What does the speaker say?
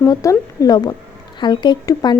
মতন লবণ, হালকা একটু পানি।